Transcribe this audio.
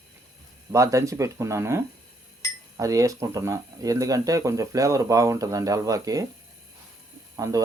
బాగా దంచి పెట్టుకున్నాను, అది వేసుకుంటున్నా. ఎందుకంటే కొంచెం ఫ్లేవర్ బాగుంటుందండి హల్వాకి. అందువల్ల.